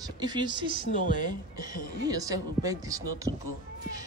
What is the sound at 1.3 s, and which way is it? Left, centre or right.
Speech, centre.